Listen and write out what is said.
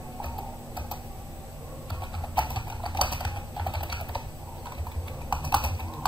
(no speech)